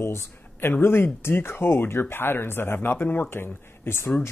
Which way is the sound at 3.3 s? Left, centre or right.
Left.